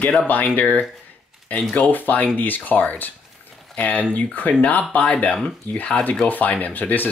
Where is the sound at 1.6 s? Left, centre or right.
Centre.